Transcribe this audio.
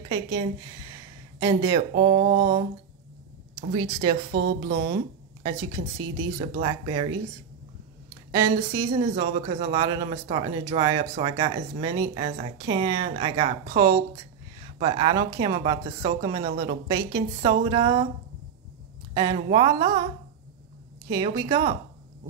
Picking, and they're all reached their full bloom. As you can see, these are blackberries. And the season is over because a lot of them are starting to dry up. So I got as many as I can. I got poked, but I don't care. I'm about to soak them in a little baking soda. And voila, here we go.